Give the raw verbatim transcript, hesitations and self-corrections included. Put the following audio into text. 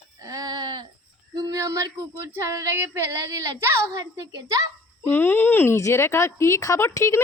আহ, তুমি আমার কুকুর ছানাটাকে ফেলে দিলে, যাও ওখান থেকে যাও। হুম, নিজেরা কি খাবো ঠিক।